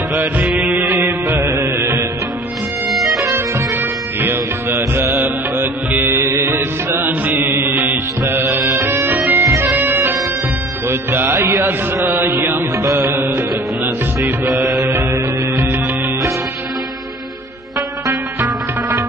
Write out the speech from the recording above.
غریب، یو ذره پکې څه نشته. خدایه زه یم بد نصیبه.